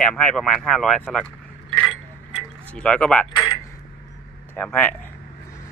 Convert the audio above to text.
ถมให้ประมาณ500สลัก400กว่าบาท แถมให้